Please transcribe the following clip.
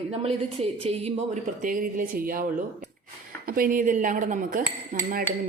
നമ്മളിത് ചെയ്യുമ്പോൾ ഒരു പ്രത്യേക രീതിയിലേ ചെയ്യാവുള്ളൂ. അപ്പോൾ ഇനി ഇതെല്ലാം കൂടെ നമുക്ക് നന്നായിട്ടൊന്ന്.